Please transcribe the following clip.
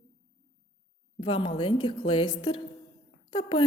Два маленьких клейстер та.